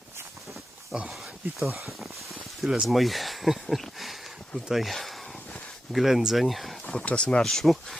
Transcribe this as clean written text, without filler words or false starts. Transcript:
O, i to tyle z moich tutaj ględzeń podczas marszu.